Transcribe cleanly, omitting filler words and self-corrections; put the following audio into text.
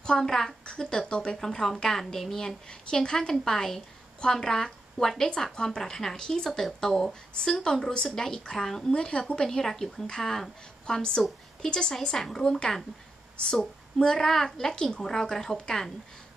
ความรักคือเติบโตไปพร้อมๆกันเดเมียน เคียงข้างกันไป ความรักวัดได้จากความปรารถนาที่จะเติบโต ซึ่งตนรู้สึกได้อีกครั้งเมื่อเธอผู้เป็นที่รักอยู่ข้างๆ ความสุขที่จะใช้แสงร่วมกัน สุขเมื่อรากและกิ่งของเรากระทบกัน